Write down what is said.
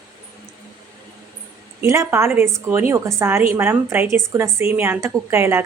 ఇలా పాలు వేసుకొని ఒకసారి మనం ఫ్రై చేసుకున్న సేమియా అంతా కుక్ అయ్యేలాగా.